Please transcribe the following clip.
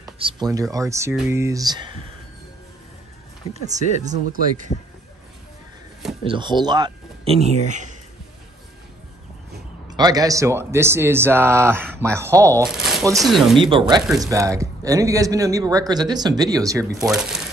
Splendor Art Series. I think that's it. It doesn't look like there's a whole lot in here. All right, guys, so this is my haul. Well, this is an Amoeba Records bag. Any of you guys been to Amoeba Records? I did some videos here before.